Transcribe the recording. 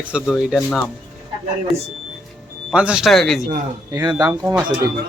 দেখছো তো, এটার নাম 50 টাকা কেজি। এখানে দাম কম আছে দেখি।